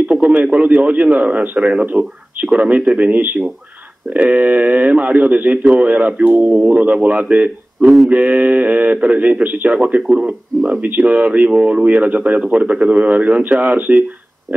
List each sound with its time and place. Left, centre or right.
0.1 s a man's voice: right
10.8 s speech: right